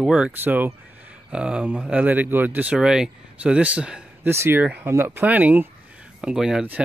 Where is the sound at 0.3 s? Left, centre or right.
Right.